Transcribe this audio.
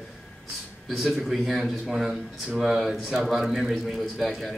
Specifically him, just want him to just have a lot of memories when he looks back at it.